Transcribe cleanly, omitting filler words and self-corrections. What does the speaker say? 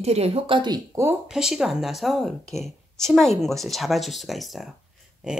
인테리어 효과도 있고 표시도 안 나서 이렇게 치마 입은 것을 잡아줄 수가 있어요. 예,